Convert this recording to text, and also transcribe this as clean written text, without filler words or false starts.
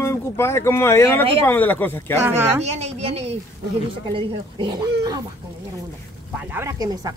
Compadre, como a ella no la culpamos de las cosas que hace. Ella viene y viene y dice que le dije, la cama, que le dieron una palabra que me sacó.